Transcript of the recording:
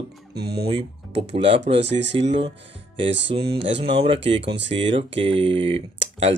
Muy popular, por así decirlo. Es una obra que considero que al